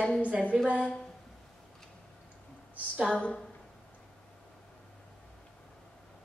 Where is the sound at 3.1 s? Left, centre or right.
Left.